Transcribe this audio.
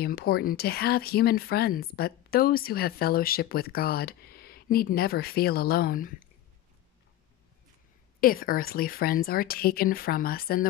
Important to have human friends, but those who have fellowship with God need never feel alone. If earthly friends are taken from us and the